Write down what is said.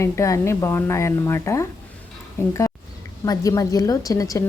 అన్నీ బాగున్నాయన్నమాట. ఇంకా మధ్య మధ్యలో చిన్న చిన్న.